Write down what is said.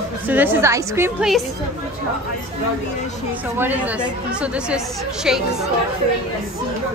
So this is the ice cream place. So what is this? So this is shakes.